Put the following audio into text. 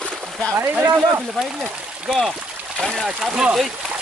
పైకి లేకు. ఇగో, కానీ ఆ చేప.